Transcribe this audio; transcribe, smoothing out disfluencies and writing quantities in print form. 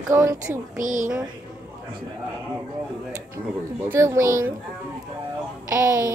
Going to be doing a